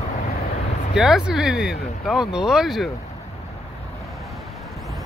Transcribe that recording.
Esquece, menino. Tá um nojo.